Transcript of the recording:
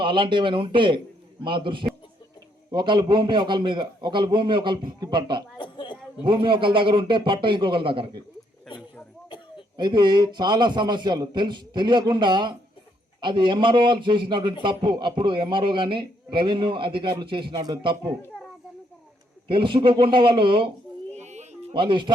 అలాంటివి ఏమైనా ఉంటే మా దృష్టి, ఒకళ్ళ భూమి ఒకళ్ళ మీద, ఒకళ్ళ భూమి ఒకరికి పట్ట, భూమి ఒకళ్ళ దగ్గర ఉంటే పట్ట ఇంకొకళ్ళ దగ్గరికి. ఇది చాలా సమస్యలు తెలియకుండా అది ఎంఆర్ఓ వాళ్ళు చేసినటువంటి తప్పు. అప్పుడు ఎంఆర్ఓ కానీ రెవెన్యూ అధికారులు చేసినటువంటి తప్పు తెలుసుకోకుండా వాళ్ళు ఇష్ట.